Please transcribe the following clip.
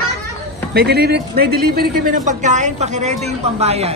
May delivery kami ng pagkain, pakiready yung pambayad.